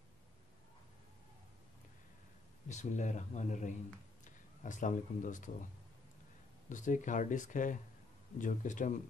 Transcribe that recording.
बिस्मिल्लाहिर्रहमानिर्रहीम। अस्सलाम वालेकुम दोस्तों। एक हार्ड डिस्क है जो कि इस टाइम।